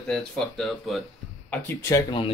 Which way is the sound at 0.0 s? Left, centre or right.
Centre.